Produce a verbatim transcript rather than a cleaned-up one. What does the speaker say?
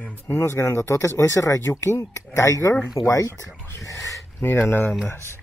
Unos grandototes. O ese Ryukin Tiger White. Mira nada más.